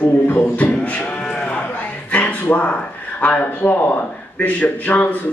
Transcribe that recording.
Full potential. That's why I applaud Bishop Johnson.